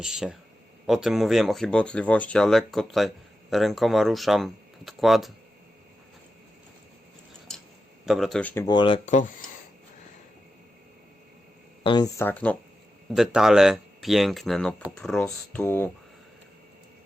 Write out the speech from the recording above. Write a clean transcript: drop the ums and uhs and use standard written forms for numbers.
O tym mówiłem, o chybotliwości, a lekko tutaj rękoma ruszam podkład. Dobra, to już nie było lekko. A więc tak, no, detale piękne, no po prostu.